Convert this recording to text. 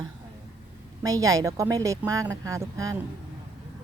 ไม่ใหญ่แล้วก็ไม่เล็กมากนะคะ ทุกท่าน